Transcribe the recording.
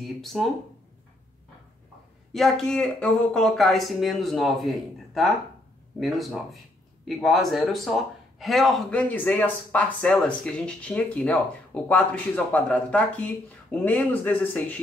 E aqui eu vou colocar esse menos 9 ainda, tá? Menos 9 igual a zero. Eu só reorganizei as parcelas que a gente tinha aqui, né? Ó, o 4x ao quadrado está aqui, o menos 16x.